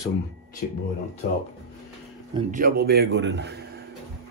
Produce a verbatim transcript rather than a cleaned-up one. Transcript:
Some chipboard on top, and job will be a good one.